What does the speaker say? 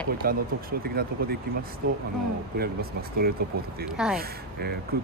こういった特徴的なところでいきますと、これあります、ストレートポートという、空